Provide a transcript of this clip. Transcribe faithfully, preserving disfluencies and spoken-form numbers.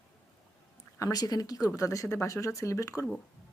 আমরা সেখানে কি করব? তাদের সাথে বাসর রাত সেলিব্রেট করব?